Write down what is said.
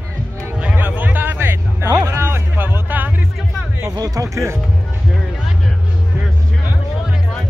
A gente vai voltar, velho. Na moral, a gente vai voltar. Por isso que eu falei. Pra voltar o quê?